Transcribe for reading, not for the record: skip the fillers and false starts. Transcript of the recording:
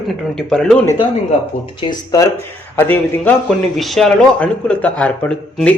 పనులు నిదానంగా పూర్తి చేస్తారు. అదేవిధంగా కొన్ని విషయాలలో అనుకూలత ఏర్పడుతుంది.